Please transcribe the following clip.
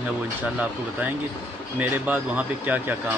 है वो इंशाल्लाह आपको बताएंगे। मेरे बाद वहाँ पे क्या क्या काम।